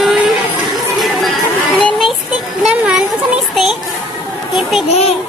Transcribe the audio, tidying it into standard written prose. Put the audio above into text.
And then may stick naman. Kung saan may stick? Ipig.